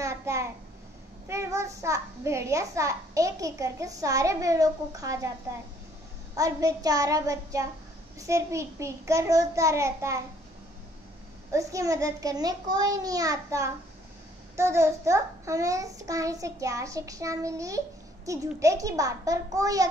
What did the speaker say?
आता है। फिर वो भेड़िया एक एक करके सारे भेड़ों को खा जाता है और बेचारा बच्चा सिर पीट पीट कर रोता रहता है। उसकी मदद करने कोई नहीं आता। तो दोस्तों, हमें इस कहानी से क्या शिक्षा मिली कि झूठे की बात पर कोई।